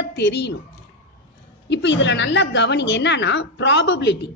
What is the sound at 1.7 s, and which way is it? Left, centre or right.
A woman's voice, left.